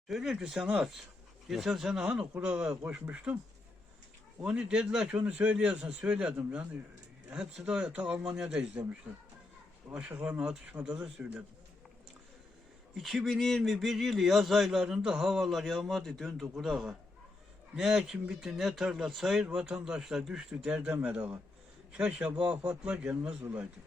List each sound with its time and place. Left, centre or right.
0.1 s speech: centre
2.1 s speech: centre
4.4 s a man's voice: centre
7.7 s speech: centre
9.1 s speech: right
9.9 s a man's voice: centre
12.9 s speech: centre
20.7 s a man's voice: right
21.9 s a man's voice: centre